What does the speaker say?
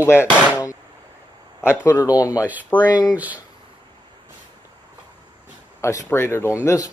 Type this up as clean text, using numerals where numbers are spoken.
That down. I put it on my springs. I sprayed it on this